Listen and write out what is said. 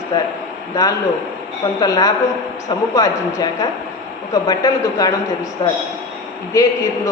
దానిలో కొంత లాభం సముపార్జించాక ఒక బట్టల దుకాణం తెరుస్తారు. ఇదే తీరులో.